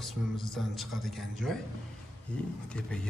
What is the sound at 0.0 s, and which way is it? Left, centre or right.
Speech, centre.